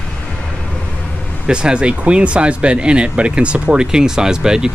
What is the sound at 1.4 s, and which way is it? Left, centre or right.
Speech, centre.